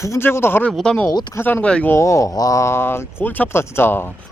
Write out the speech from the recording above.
부분 제거도 하루에 못하면 어떡하자는 거야 이거. 와, 골치 아프다 진짜.